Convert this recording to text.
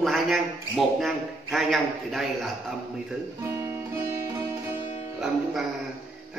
Là hai ngăn, một ngăn, hai ngăn thì đây là hợp âm mi thứ. Hợp âm chúng ta.